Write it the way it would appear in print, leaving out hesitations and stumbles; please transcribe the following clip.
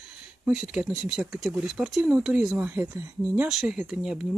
Мы все-таки относимся к категории спортивного туризма. Это не няши, это не обнимашки.